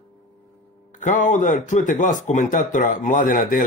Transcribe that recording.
Kao da čujete glas komentatora Mladena.